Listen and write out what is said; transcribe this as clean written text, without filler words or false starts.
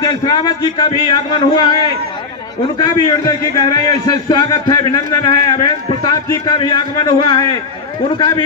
रावत जी का भी आगमन हुआ है, उनका भी हृदय की गहराई से स्वागत है, अभिनंदन है। अभेंद्र प्रताप जी का भी आगमन हुआ है, उनका भी।